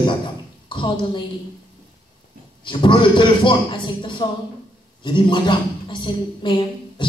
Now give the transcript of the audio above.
La dame. Call the lady. Je prends le téléphone. I take the phone. J'ai dit, madame, I said, "Ma'am, est-ce